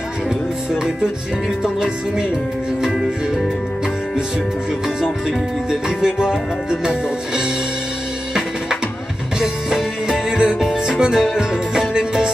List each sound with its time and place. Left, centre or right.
1.6 s music: centre
5.7 s music: centre
9.4 s music: centre